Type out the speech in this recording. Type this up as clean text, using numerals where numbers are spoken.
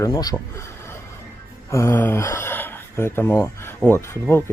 Ношу. Поэтому, вот, футболки.